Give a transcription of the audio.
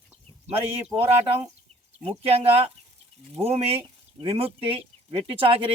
మరి ఈ పోరాటం ముఖ్యంగా భూమి విముక్తి, వెట్టి చాకిరీ.